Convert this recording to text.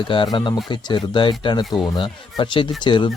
കാരണം നമുക്ക് ചെറുതായിട്ടാണ് തോന്നുക, പക്ഷേ ഇത് ചെറുത്.